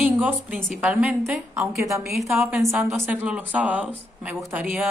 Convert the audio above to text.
Domingos principalmente, aunque también estaba pensando hacerlo los sábados. Me gustaría.